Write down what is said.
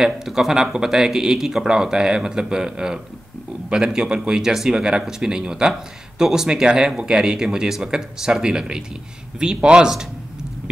तो कफन आपको पता है कि एक ही कपड़ा होता है, मतलब बदन के ऊपर कोई जर्सी वगैरह कुछ भी नहीं होता। तो उसमें क्या है, वो कह रही है कि मुझे इस वक्त सर्दी लग रही थी। We paused.